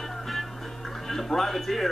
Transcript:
And the Privateer.